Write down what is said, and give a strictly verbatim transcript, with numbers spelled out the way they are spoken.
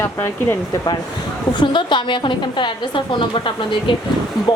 আপনারা কিনে নিতে পারেন, খুব সুন্দর। তো আমি এখন এখানকার অ্যাড্রেস আর ফোন নাম্বারটা আপনাদেরকে।